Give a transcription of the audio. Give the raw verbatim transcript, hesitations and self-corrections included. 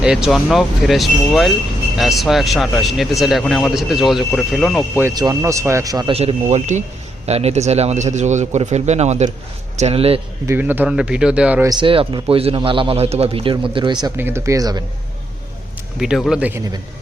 এ চুয়ান্ন fresh mobile ছয় একশো আঠাশ নিতে চাইলে এখনই আমাদের সাথে যোগাযোগ করে ফেলুন। ওপ্পো এ চুয়ান্ন ছয় একশো আঠাশের মোবাইলটি নিতে চাইলে আমাদের সাথে যোগাযোগ করে ফেলবেন। আমাদের চ্যানেলে বিভিন্ন ধরনের ভিডিও দেওয়া রয়েছে, আপনার প্রয়োজনীয় মালামাল হয়তো বা ভিডিওর মধ্যে রয়েছে, আপনি কিন্তু পেয়ে যাবেন। ভিডিওগুলো দেখে নেবেন।